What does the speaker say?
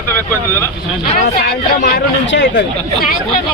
సాయంత్రం 6 నుంచి అవుతుంది.